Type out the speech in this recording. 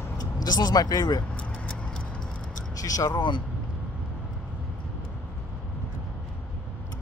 This one's my favorite. Chicharron.